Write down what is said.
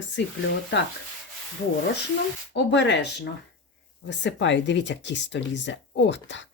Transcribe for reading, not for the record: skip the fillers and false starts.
Сиплю отак борошном, обережно висипаю, дивіться, як тісто лізе. Отак.